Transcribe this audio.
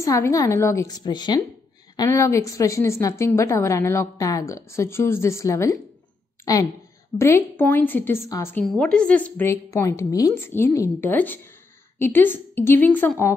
Having an analog expression. Analog expression is nothing but our analog tag. So choose this level and breakpoints it is asking. What is this breakpoint means in InTouch? It is giving some